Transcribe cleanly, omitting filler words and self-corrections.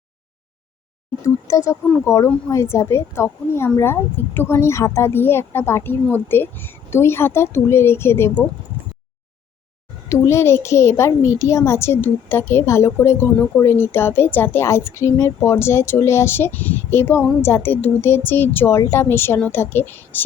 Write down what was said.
দুধটা যখন গরম হয়ে যাবে তখনই আমরা একটুখানি হাতা দিয়ে একটা বাটির মধ্যে দুই হাতা তুলে রেখে দেব। তুলে রেখে এবার মিডিয়াম আঁচে দুধটাকে ভালো করে ঘন করে নিতে হবে, যাতে আইসক্রিমের পর্যায়ে চলে আসে এবং যাতে দুধের যেই জলটা মেশানো থাকে।